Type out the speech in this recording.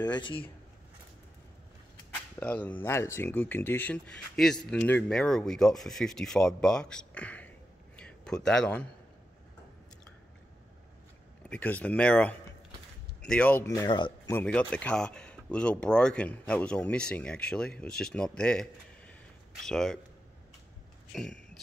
Dirty. Other than that, it's in good condition. Here's the new mirror we got for 55 bucks. Put that on because the mirror, the old mirror, when we got the car, was all broken. That was all missing, actually. It was just not there. So it's